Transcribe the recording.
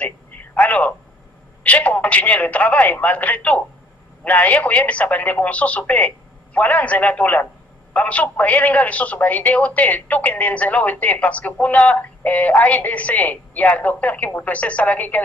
Alors j'ai continué le travail malgré tout. Naye koyebisa bandeko mosusu mpe: voilà nzela tolanda. Bamosusu bayeli nga lisusu baidées oyo te, tokende nzela oyo te, parce que kuna AIDC ya docteur Kibutu ese esalaki.